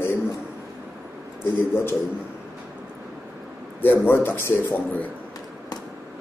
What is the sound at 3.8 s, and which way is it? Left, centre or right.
A man's voice, left.